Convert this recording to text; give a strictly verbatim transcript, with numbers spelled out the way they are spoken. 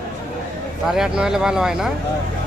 সাড়ে আট নয় হলে ভালো হয় না?